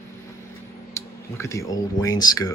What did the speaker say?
Look at the old wainscot.